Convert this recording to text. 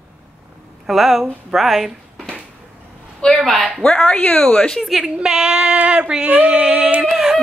Hello, bride. Where am I? Where are you? She's getting married.